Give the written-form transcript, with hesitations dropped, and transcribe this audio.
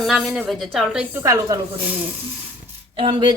নামিয়ে নেবে যে চাউলটা একটু কালো কালো করে নিয়েছি। এখন।